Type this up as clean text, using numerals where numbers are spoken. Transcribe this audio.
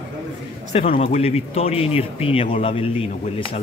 Stefano, ma quelle vittorie in Irpinia con l'Avellino, quelle